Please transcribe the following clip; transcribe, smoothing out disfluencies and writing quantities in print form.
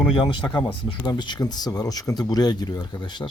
Bunu yanlış takamazsınız. Şuradan bir çıkıntısı var. O çıkıntı buraya giriyor arkadaşlar.